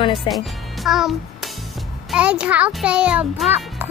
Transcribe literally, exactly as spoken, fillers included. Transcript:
Want to say? Um, egg cafe and popcorn.